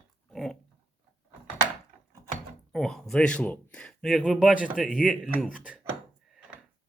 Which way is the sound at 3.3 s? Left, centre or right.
Left.